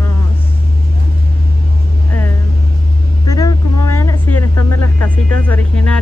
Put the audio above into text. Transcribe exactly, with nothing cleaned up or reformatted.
Eh, pero como ven, siguen estando las casitas originales.